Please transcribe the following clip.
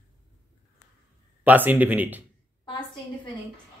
Past indefinite. Past indefinite.